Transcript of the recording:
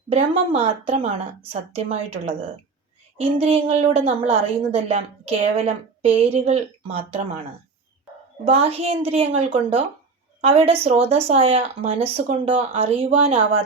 ബ്രഹ്മം മാത്രമാണ് സത്യമായിട്ടുള്ളത്. ഇന്ദ്രിയങ്ങളിലൂടെ നമ്മൾ അറിയുന്നതെല്ലാം കേവലം പേരുകൾ മാത്രമാണ്. ബാഹ്യേന്ദ്രിയങ്ങൾ കൊണ്ടോ അവയുടെ സ്രോതസ്സായ മനസ്സുകൊണ്ടോ അറിയുവാനാവാത്ത.